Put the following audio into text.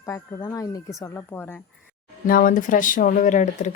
Bag தான் நான் இன்றைக்கி சொல்ல போகிறேன். நான் வந்து fresh aloe vera எடுத்திருக்கேன்.